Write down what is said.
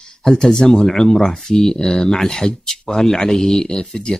هل تلزمه العمرة مع الحج؟ وهل عليه فدية؟